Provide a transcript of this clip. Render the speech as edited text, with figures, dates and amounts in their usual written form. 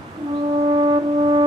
(no speech)